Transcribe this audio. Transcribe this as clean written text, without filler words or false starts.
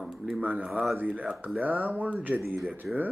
Limen hazil aklamul cedidetü.